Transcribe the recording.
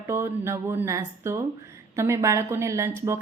નવો નાસ્તો. તમે બાળકોને લંચ બોક્સ.